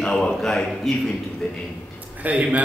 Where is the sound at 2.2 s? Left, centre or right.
Right.